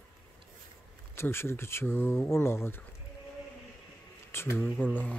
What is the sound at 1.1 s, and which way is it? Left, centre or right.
Speech, left.